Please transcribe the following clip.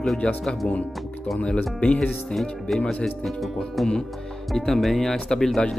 De aço carbono, o que torna elas bem resistentes, bem mais resistente que uma corda comum, e também a estabilidade.